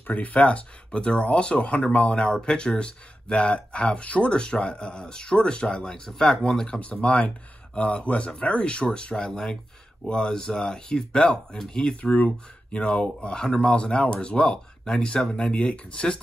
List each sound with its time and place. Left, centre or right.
0.0 s speech: left
0.4 s speech: left
6.8 s speech: left; by 11.9 s centre
12.0 s speech: left
14.5 s speech: centre